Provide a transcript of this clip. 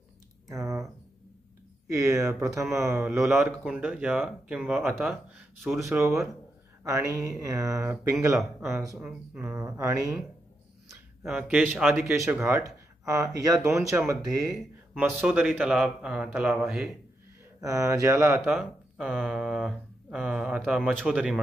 प्रथम लोलार्क कुंड या किंवा आता सूरसरोवर आणि पिंगला आणि आदिकेशव घाट या दोनच्या मध्ये मत्सोदरी तलाव आहे, ज्याला आता मच्छोदरी.